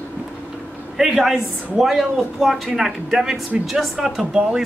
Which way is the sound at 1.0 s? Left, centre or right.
Centre.